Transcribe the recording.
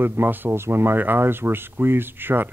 Muscles when my eyes were squeezed shut.